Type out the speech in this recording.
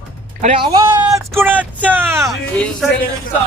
अरे, आवाज कुणाचा?